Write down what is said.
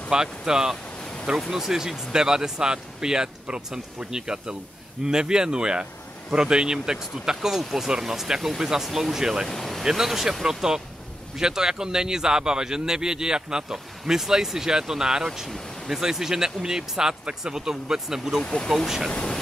Fakt, troufnu si říct, 95% podnikatelů nevěnuje prodejním textu takovou pozornost, jakou by zasloužili. Jednoduše proto, že to jako není zábava, že nevědí, jak na to. Myslej si, že je to náročný. Myslej si, že neumějí psát, tak se o to vůbec nebudou pokoušet.